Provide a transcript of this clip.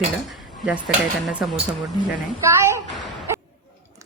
दिलं, जास्त काही त्यांना समोर समोर नेलं नाही. काय?